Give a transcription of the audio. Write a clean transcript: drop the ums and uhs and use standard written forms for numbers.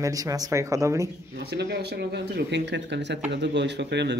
Mieliśmy na swojej hodowli. No, no biały szalogan też był piękny, tylko niestety za długo już poprawiony.